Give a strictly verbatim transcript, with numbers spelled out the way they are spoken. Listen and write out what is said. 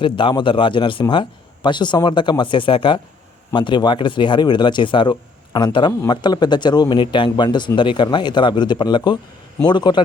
దామోదర్ రాజనరసింహ, పశుసంవర్ధక మత్స్యశాఖ మంత్రి వాకిటి శ్రీహరి విడుదల చేశారు. అనంతరం మక్తల్ పెద్ద చెరువు mini tank bund సుందరీకరణ, ఇతర అభివృద్ధి పనులకు మూడు కోట్ల.